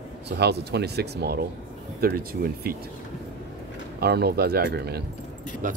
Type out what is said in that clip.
So how's the 26 model 32 in feet? I don't know if that's accurate, man. That's